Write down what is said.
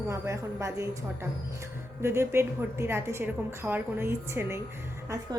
ঘুমাবো, এখন বাজে এই 6টা। যদিও পেট ভর্তি, রাতে সেরকম খাওয়ার কোনো ইচ্ছে নেই আজকে।